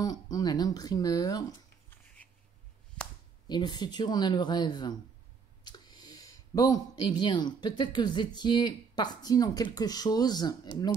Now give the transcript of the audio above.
On a l'imprimeur. Et le futur, on a le rêve. Bon, eh bien, peut-être que vous étiez parti dans quelque chose.